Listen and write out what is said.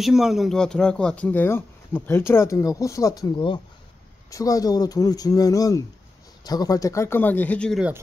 50만원 정도가 들어갈 것 같은데요. 뭐 벨트라든가 호스 같은 거 추가적으로 돈을 주면은 작업할 때 깔끔하게 해주기로.